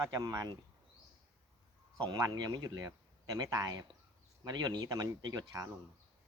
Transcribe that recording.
ก็จะประมาณ2 วันยังไม่หยุดเลยครับแต่ไม่ตายครับ ไม่ได้หยดนี้แต่มันจะหยดช้าลง